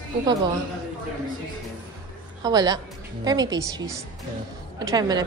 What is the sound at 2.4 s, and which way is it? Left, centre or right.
A woman's voice, centre.